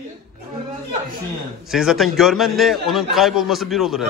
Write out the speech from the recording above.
Düşün yani. Senin zaten görmenle onun kaybolması bir olur.